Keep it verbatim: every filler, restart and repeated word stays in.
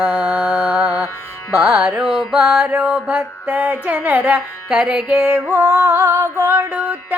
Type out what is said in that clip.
ಬಾರೋ ಬಾರೋ ಭಕ್ತ ಜನರ ಕರೆಗೆ ಓಗೊಡುತ್ತ.